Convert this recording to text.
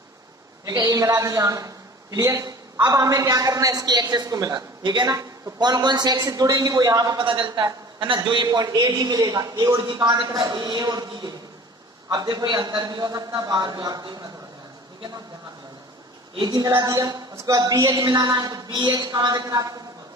ठीक है, ए मिला दिया हमने, क्लियर। अब हमें क्या करना है, इसके एक्सेस को मिलाना, ठीक है ना। तो कौन कौन से एक्सेस जुड़ेंगे वो यहाँ पे पता चलता है ना। जो ये पॉइंट ए जी मिलेगा, ए और जी कहाँ दिख रहा है, ए और जी है। अब देखो ये अंदर भी हो सकता है, बाहर भी, आप देखना थोड़ा ध्यान से, ठीक है ना, जहां भी आ जाए। ए जी मिला दिया, उसके बाद बी एच मिलाना है, तो बी एच कहाँ दिख रहा है आपको?